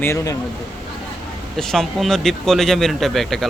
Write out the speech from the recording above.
মেরুনের মধ্যে, তো সম্পূর্ণ ডিপ কলেজা মেরুন টাইপের একটা কালার।